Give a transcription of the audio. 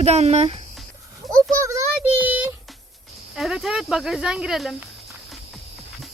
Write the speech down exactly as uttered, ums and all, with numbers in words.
Buradan mı? Of abla hadi. Evet evet bagajdan girelim.